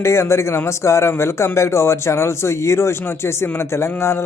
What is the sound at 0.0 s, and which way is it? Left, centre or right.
A man's voice, left.